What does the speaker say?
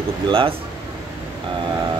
Cukup jelas.